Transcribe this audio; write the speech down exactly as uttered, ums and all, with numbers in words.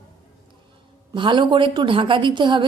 ভালো করে একটু ঢাকা দিতে হবে।